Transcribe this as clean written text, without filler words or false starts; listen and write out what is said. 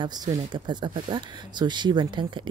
Na fi so na ga fatsa-fatsa, so shi ban tankaɗe.